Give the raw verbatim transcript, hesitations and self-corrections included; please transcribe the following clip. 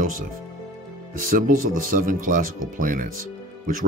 Joseph. The symbols of the seven classical planets, which